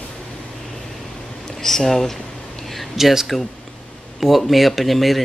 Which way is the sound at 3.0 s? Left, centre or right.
Centre.